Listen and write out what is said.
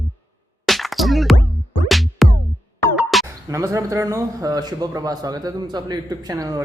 नमस्कार मित्रांनो, शुभप्रभात. स्वागत आहे तुमचं आपल्या यूट्यूब चॅनलवर.